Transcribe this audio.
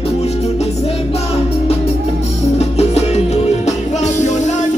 Push to December. You said you will give up your life.